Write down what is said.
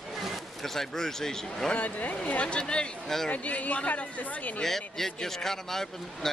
Because they bruise easy, right? Oh, do they? Yeah. What do you need? Now they're Do you cut off the skin? You don't eat the Yeah, you just skin, right? cut them open.